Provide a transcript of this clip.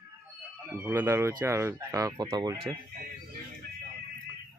ভুলেদা রয়েছে আর কাকা কথা বলছে।